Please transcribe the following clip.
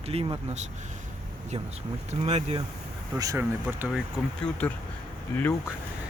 Клімат у нас, є у нас мультимедіа, розширений бортовий комп'ютер, люк.